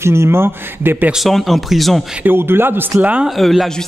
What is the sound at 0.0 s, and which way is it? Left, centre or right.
Speech, right.